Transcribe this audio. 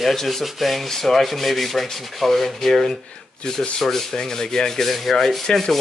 Edges of things, so I can maybe bring some color in here and do this sort of thing, and again get in here. I tend to